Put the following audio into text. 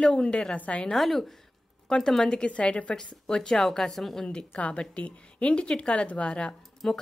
ఉండే రసాయనాలు కొంతమందికి సైడ్ ఎఫెక్ట్స్ వచ్చే అవకాశం ఉంది. కాబట్టి ఇంటి చిట్కాల ద్వారా ముఖ